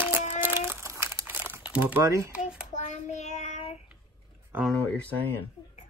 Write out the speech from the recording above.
What, buddy? I don't know what you're saying.